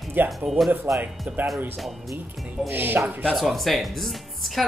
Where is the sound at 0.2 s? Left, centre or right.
Right.